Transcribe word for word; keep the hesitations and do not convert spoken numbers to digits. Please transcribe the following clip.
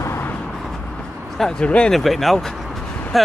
It's starting to rain a bit now.